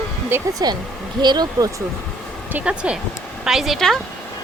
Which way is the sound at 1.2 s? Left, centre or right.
Right.